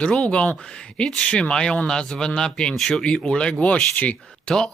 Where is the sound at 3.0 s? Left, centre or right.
Centre.